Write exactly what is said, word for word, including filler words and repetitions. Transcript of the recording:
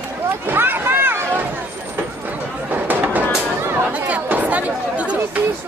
Mama!